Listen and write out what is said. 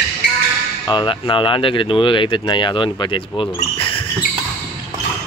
அவ்வளோதான். நான் விளாண்டதுக்கு 2 3 கை தட்டினாங்க, அதோ நிப்பாட்டியாச்சு, போதும்.